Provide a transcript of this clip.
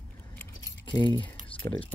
Key, it's got its